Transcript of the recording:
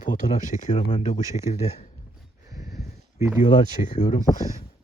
Fotoğraf çekiyorum. Önde bu şekilde videolar çekiyorum.